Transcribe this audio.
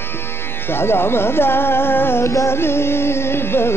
Sa ga ma da da ni.